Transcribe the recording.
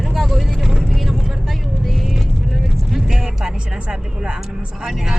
Anong gagawin ninyo kung humingi ng kuberta yun? Eh, malamig sa kanya. Hindi, paano sinasabi ko lang naman sa kanya.